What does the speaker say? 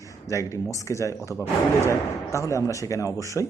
জায়গাটি মচকে যায় অথবা ফুলে যায়, তাহলে আমরা সেখানে অবশ্যই।